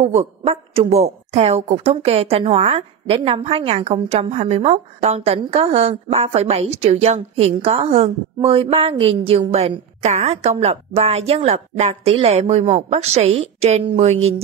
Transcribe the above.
Khu vực Bắc Trung Bộ. Theo Cục Thống kê Thanh Hóa, đến năm 2021, toàn tỉnh có hơn 3,7 triệu dân, hiện có hơn 13.000 giường bệnh, cả công lập và dân lập, đạt tỷ lệ 11 bác sĩ trên 10.000.